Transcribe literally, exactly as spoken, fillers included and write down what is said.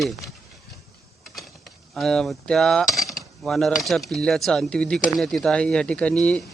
अ, त्या वानराच्या पिल्ल्याचा अंत्यविधी करण्यात येत आहे. या ठिकाणी.